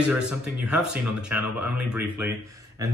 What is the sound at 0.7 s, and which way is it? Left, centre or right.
Speech, centre.